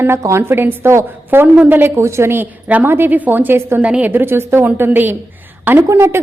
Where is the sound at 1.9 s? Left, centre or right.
Right.